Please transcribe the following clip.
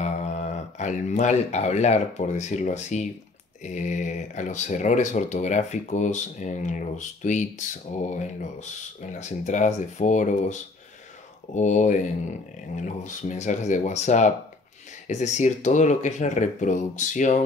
Al mal hablar, por decirlo así, a los errores ortográficos en los tweets o en las entradas de foros o en los mensajes de WhatsApp. Es decir, todo lo que es la reproducción.